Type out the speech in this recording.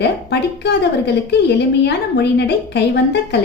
படிக்காதவர்களுக்கு எளிமையான மொழிநடை கைவந்த கலை.